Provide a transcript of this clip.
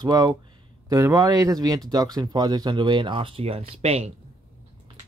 Well, the Model 8 has reintroduction projects underway in Austria and Spain.